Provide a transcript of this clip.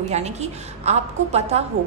यानी कि आपको पता हो।